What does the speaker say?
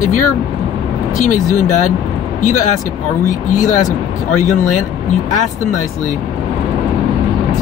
If your teammate's doing bad, you either ask him, are you going to land? You ask them nicely.